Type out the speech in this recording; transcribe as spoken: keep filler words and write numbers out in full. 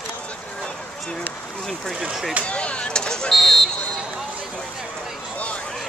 Yeah, he's in pretty good shape.